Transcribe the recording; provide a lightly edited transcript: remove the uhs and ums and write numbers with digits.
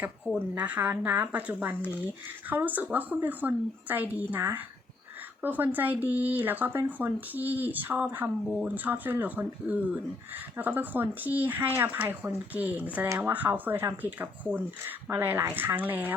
กับคุณนะคะณปัจจุบันนี้ เขารู้สึกว่าคุณเป็นคนใจดีนะ เป็นคนใจดีแล้วก็เป็นคนที่ชอบทำบุญชอบช่วยเหลือคนอื่น แล้วก็เป็นคนที่ให้อภัยคนเก่ง แสดงว่าเขาเคยทำผิดกับคุณมาหลาย ๆ ครั้งแล้ว